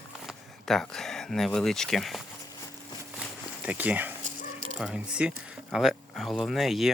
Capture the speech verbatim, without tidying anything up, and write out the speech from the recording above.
Так, невеличкі такі пагінці, але головне є.